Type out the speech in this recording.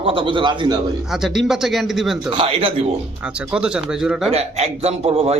কথা বলতে রাজি না ভাই। আচ্ছা, ডিম বাচ্চা গ্যারান্টি দিবেন তো? হ্যাঁ, এটা দিব। আচ্ছা, কত চান ভাই জোড়াটা? এটা একদম পড়বো ভাই।